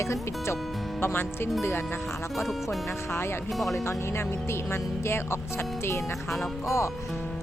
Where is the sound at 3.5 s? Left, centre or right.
Centre.